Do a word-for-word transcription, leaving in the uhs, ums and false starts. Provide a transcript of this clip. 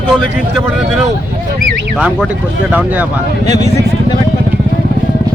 లిఖించబడిన దినం. రామ్కోటి కొద్దిగా డౌన్ చేయమ్మా.